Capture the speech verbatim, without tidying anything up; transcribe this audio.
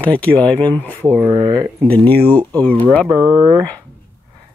Thank you, Ivan, for the new rubber.